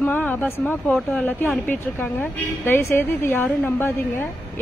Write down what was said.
ஆபாசமா photo எல்லாத்தையும் அனுப்பிட்டு இருக்காங்க. தயவுசெய்து இது யாரும் நம்பாதீங்க.